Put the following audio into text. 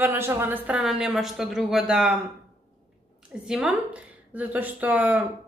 Стварно, шала на страна, нема што друго да зимам, затоа што